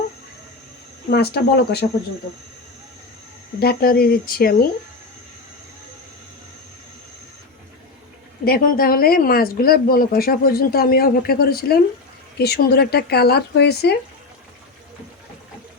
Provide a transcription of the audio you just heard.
মাছটা বলক আসা পর্যন্ত। ঢাকনা দিয়ে দিচ্ছি আমি। দেখুন তাহলে মাছগুলো বলক আসা পর্যন্ত আমি অপেক্ষা করেছিলাম, কি সুন্দর একটা কালার হয়েছে।